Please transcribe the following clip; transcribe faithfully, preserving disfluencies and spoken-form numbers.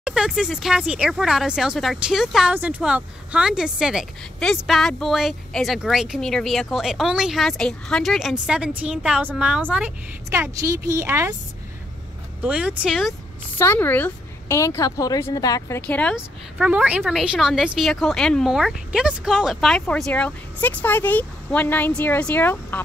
Hey folks, this is Cassie at Airport Auto Sales with our two thousand twelve Honda Civic. This bad boy is a great commuter vehicle. It only has a hundred seventeen thousand miles on it. It's got G P S, Bluetooth, sunroof, and cup holders in the back for the kiddos. For more information on this vehicle and more, give us a call at five four zero, six five eight, one nine zero zero.